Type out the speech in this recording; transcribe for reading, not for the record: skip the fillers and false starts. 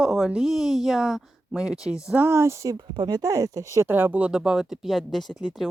Олія, миючий засіб. Пам'ятаєте, ще треба було додати 5-10 літрів.